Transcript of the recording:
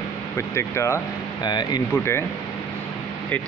প্রত্যেকটা ইনপুটে।